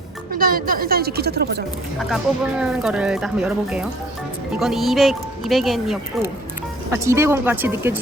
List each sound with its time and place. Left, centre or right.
0.3 s a woman's voice: right
2.0 s speech: centre